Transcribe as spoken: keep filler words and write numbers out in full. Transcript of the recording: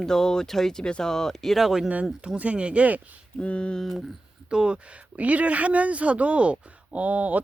또 저희 집에서 일하고 있는 동생에게 음, 또 일을 하면서도 어,